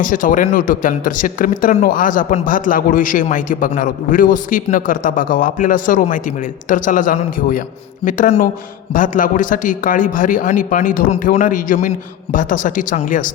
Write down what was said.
994 YouTube channel. तर शेतकरी मित्रांनो, आज आपण भात लागवडविषयी माहिती बघणार आहोत. व्हिडिओ स्किप न करता बघावा, आपल्याला सर्व माहिती मिळेल. तर चला जाणून घेऊया. मित्रांनो, भात लागवडीसाठी काळी भारी आणि पाणी धरून ठेवणारी जमीन भातासाठी चांगली असते.